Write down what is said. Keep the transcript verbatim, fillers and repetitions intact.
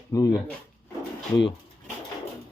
รู้อยู่ รู้อยู่